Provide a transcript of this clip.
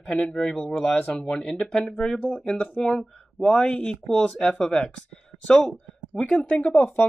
Dependent variable relies on one independent variable in the form y equals f of x. So we can think about